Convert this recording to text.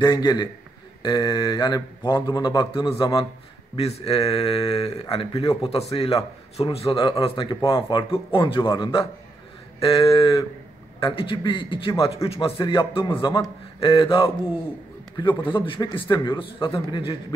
Dengeli. Yani puan durumuna baktığınız zaman biz hani playoff potasıyla sonuncu sırada arasındaki puan farkı 10 civarında. Yani iki maç, 3 maç seri yaptığımız zaman daha bu playoff potasına düşmek istemiyoruz. Zaten birinci